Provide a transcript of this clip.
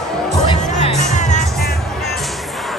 Oh, it's